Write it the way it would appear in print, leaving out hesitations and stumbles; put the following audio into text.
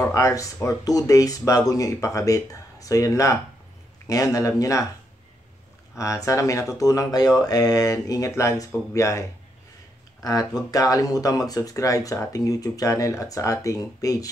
Hours or 2 days bago nyo ipakabit. So yan lang. Ngayon alam nyo na. Sana may natutunan kayo and ingat lagi sa pagbiyahe. At huwag kakalimutan mag-subscribe sa ating YouTube channel at sa ating page.